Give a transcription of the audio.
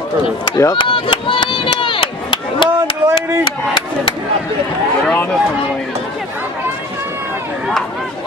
Yep. Come on, Delaney! Get her on this one, Delaney.